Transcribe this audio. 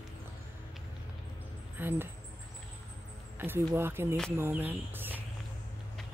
And as we walk in these moments,